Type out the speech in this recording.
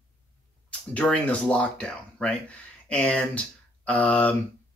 During this lockdown, right? And